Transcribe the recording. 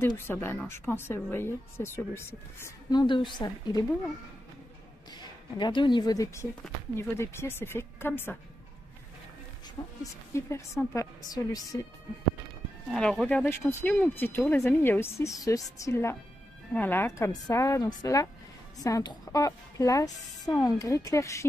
Déhoussable, ah non, je pensais, vous voyez, c'est celui-ci. Non déhoussable. Il est beau, hein? Regardez au niveau des pieds. Au niveau des pieds, c'est fait comme ça. Franchement, c'est hyper sympa, celui-ci. Alors, regardez, je continue mon petit tour, les amis. Il y a aussi ce style-là. Voilà, comme ça. Donc là, c'est un 3 places en gris clair.